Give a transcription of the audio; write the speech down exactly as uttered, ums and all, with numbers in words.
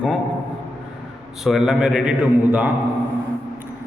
So எல்லாமே ready to move தான்.